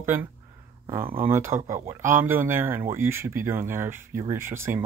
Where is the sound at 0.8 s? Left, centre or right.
Centre.